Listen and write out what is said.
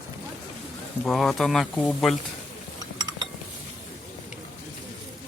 Багато на кобальт.